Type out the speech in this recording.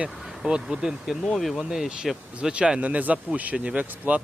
От будинки нові, вони ще, звичайно, не запущені в експлуатацію.